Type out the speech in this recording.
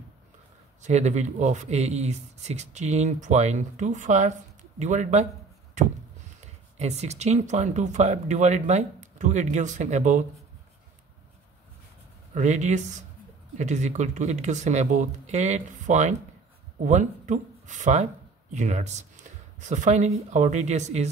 So here the value of A is 16.25 divided by 2, and 16.25 divided by 2, it gives him about radius, that is equal to, it gives him about 8.125 units. So finally our radius is